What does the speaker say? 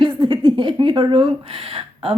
De diyemiyorum.